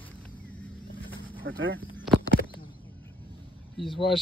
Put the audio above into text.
Right there. You just watch.